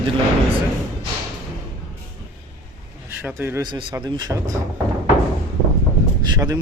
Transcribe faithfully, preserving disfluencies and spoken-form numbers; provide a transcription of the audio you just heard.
লাগানো হয়েছে। সাথেই রয়েছে সাদিম সাত। সাদিম।